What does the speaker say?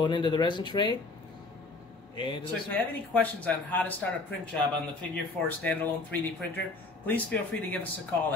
Going into the resin tray. And so if you have any questions on how to start a print job on the Figure 4 standalone 3D printer, please feel free to give us a call.